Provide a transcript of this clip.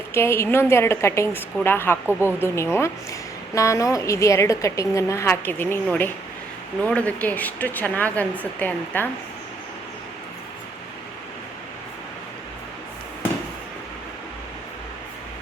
ಅದಕ್ಕೆ ಇನ್ನೊಂದೆರಡು ಕಟಿಂಗ್ಸ್ ಕೂಡ ಹಾಕ್ಕೋಬಹುದು ನೀವು. ನಾನು ಇದೆರಡು ಕಟ್ಟಿಂಗನ್ನು ಹಾಕಿದ್ದೀನಿ ನೋಡಿ, ನೋಡೋದಕ್ಕೆ ಎಷ್ಟು ಚೆನ್ನಾಗಿ ಅನಿಸುತ್ತೆ ಅಂತ.